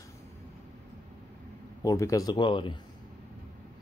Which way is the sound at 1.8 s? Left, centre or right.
Centre.